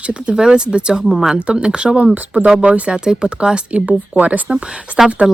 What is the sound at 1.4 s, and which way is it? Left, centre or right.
Speech, right.